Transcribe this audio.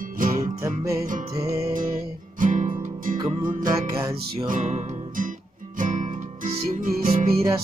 Lentamente, como una canción sin inspiración.